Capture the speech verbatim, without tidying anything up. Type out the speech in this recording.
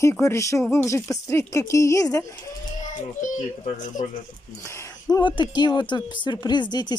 Егор решил выложить, посмотреть, какие есть, да? Ну, такие, которые более такие. Ну, вот такие вот сюрприз дети.